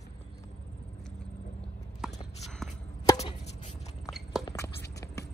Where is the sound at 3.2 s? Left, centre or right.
Left.